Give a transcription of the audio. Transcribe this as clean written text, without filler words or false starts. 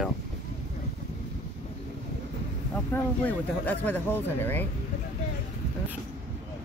Out. Oh, probably. That's why the hole's in it, right?